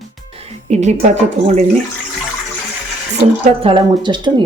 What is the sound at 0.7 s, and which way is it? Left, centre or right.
Speech, right.